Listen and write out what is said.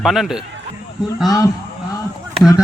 12. Of.